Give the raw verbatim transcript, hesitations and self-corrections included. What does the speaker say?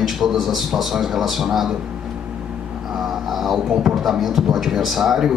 Todas as situações relacionadas a, ao comportamento do adversário.